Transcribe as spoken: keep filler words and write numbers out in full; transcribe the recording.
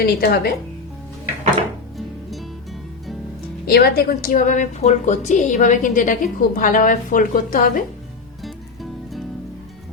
নিতে হবে। এবার দেখুন কিভাবে আমি ফোল্ড করছি। এইভাবে কিন্তু এটাকে খুব ভালোভাবে ফোল্ড করতে হবে।